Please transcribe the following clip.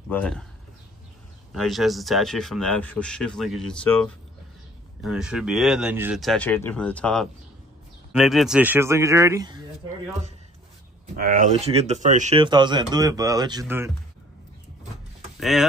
But now you just have to attach it from the actual shift linkage itself. And it should be it. Then you just attach everything from the top. Connected to the shift linkage already? Yeah, it's already on. All right, I'll let you get the first shift. I was gonna do it, but I'll let you do it. Man,